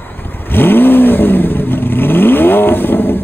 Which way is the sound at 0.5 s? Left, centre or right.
Left.